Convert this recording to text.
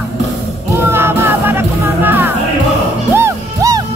Umama pada kumama.